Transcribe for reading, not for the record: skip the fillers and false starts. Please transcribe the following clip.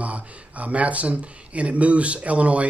Matteson, and it moves Illinois.